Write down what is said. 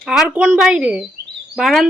আর কোন বাইরে? বারান্দা।